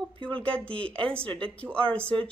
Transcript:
You will get the answer that you are searching.